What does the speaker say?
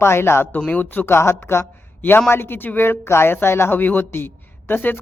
पाहायला तुम्ही उत्सुक आहात का? या मालिकेची वेळ काय असायला हवी होती? तसेच.